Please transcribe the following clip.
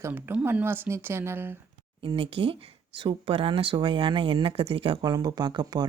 Welcome to Manvasanai channel. இன்றைக்கி சூப்பரான சுவையான எண்ணெய் கத்திரிக்காய் குழம்பு பார்க்க போகிறோம்.